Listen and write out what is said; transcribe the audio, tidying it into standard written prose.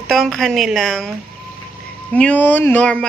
Ito ang kanilang new normal.